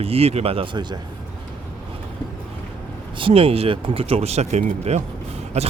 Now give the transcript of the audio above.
2일을 맞아서 이제 신년이 이제 본격적으로 시작됐는데요. 아직